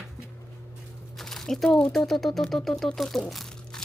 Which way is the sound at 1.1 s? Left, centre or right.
Centre.